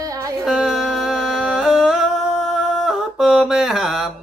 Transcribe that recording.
ải ơi. ꞌPo ꞌme hảm